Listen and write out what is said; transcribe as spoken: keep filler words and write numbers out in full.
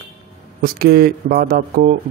उसके बाद आपको।